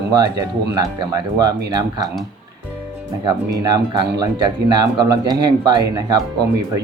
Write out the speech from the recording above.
ว่าจะท่วมหนักแต่หมายถึงว่ามีน้ำขัง นะครับ มีน้ำขังหลังจากที่น้ำกำลังจะแห้งไปนะครับ ก็มีพา